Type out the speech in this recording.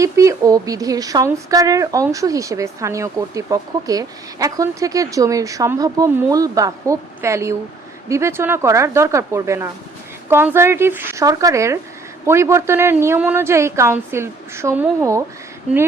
CPO বিধির সংস্কারের অংশ হিসেবে স্থানীয় কর্তৃপক্ষকে এখন থেকে জমির সম্ভাব্য মূল্য বা হোপ ভ্যালু বিবেচনা করার দরকার পড়বে না। কনজারভেটিভ সরকারের পরিবর্তনের নিয়ম অনুযায়ী কাউন্সিলসমূহ।